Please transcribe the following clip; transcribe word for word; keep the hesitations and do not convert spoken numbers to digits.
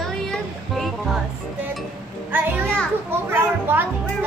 Alien ate us. Then an alien took over our body.